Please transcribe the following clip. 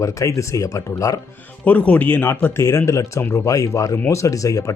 கைது செய்யப்பட்டுள்ளார். 1,42,00,000 ரூபாய் இவ்வாறு மோசடி செய்யப்பட்டுள்ளது.